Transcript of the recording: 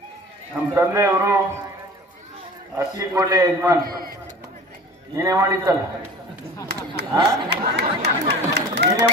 ನಮ್ಮ ತಂದೆಯವರು ಅರಸಿಕೋಟೆ ಯಜಮಾನ್. ನೀನೇ ಮಾಡಿದ್ದಲ್ಲ, ನೀನೇ.